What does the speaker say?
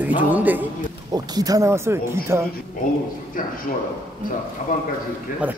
되게 좋은데? 기타 나왔어요. 기타. 어우, 상태 아주 좋아요. 자, 가방까지 이렇게.